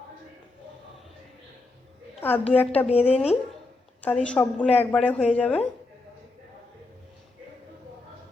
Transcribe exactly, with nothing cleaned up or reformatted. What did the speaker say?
আর দু একটা বেঁধে নিই, তাহলেই সবগুলো একবারে হয়ে যাবে।